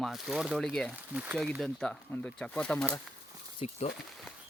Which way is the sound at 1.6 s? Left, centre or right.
Centre.